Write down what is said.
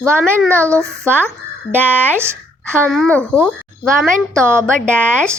വമൻ നളുഫ ഡാഷ് ഹമ്മുഹു വമൻ തോബ ഡാഷ്.